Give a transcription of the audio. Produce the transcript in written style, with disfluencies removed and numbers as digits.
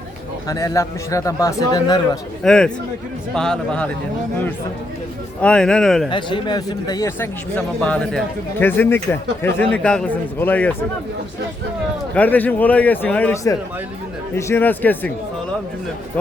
Hani 50-60 liradan bahsedenler var. Evet. Pahalı pahalı diye. Buyursun. Aynen öyle. Her şeyi mevsiminde yersen hiçbir zaman pahalı değil. Kesinlikle. Kesinlikle haklısınız. Kolay gelsin. Kardeşim kolay gelsin. Hayırlı işler. Hayırlı günler. İşin rast gelsin. Sağ ol cümle.